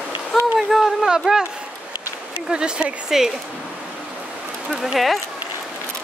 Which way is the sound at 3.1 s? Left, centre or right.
Centre.